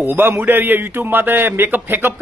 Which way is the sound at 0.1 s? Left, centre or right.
Right.